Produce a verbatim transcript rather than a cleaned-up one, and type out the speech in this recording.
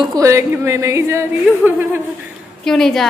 दुख हो रहा है कि मैं नहीं जा रही हूँ। क्यों नहीं जा?